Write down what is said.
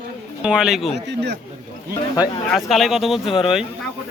আসসালামু আলাইকুম ভাই, আজকালে কত বলছে ভাই?